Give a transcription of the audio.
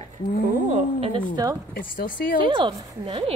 Cool. And it's still? It's still sealed. Sealed. Nice.